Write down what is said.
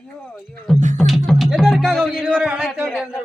எதற்காக இருவரும் அழைத்து?